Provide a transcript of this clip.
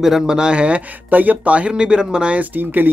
भी रन बनाए हैं, तैयब ताहिर ने भी रन बनाए इस टीम के लिए।